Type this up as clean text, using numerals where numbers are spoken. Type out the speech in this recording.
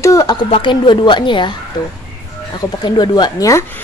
Itu aku pakein dua-duanya ya, tuh. Aku pakein dua-duanya.